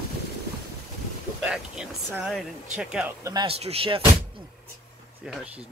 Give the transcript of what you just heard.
Go back inside and check out the master chef. See how she's